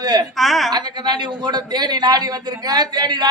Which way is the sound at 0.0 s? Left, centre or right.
Right.